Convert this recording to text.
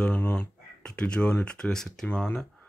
Aggiornano tutti i giorni, tutte le settimane.